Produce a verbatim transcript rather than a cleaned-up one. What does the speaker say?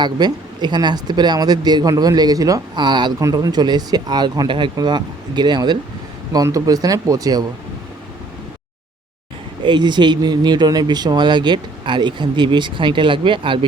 লাগবে। এখানে আসতে পেরে আমাদের দেড় ঘন্টা মতন লেগেছিলো, আর আধ ঘন্টা মতন চলে এসেছি। আর ঘন্টা খানেক মতো গেলে আমাদের গন্তব্যস্থানে পৌঁছে যাবো। এই যে সেই নিউটাউনের বিশ্ববাংলা গেট, আর এখান দিয়ে বেশ খানিকটা লাগবে আর।